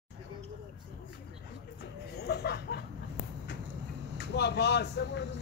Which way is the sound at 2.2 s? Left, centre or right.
Left.